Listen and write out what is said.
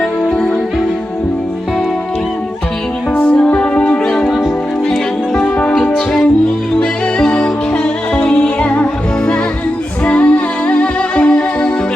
เก็บเพียงสองเราอยู่กับฉันเหมือนเคยอยากฟังเธอ